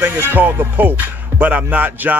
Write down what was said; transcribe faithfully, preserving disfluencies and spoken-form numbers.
Thing is called the Pope, but I'm not John.